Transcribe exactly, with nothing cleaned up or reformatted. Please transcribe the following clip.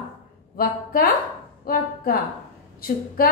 వక్క వక్క, చుక్క.